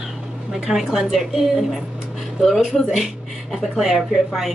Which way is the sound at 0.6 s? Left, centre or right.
Centre.